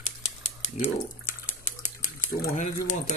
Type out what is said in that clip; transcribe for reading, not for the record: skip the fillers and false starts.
Eu estou morrendo de vontade.